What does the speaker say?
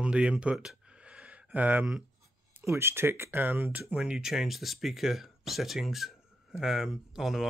On the input, which tick, and when you change the speaker settings on or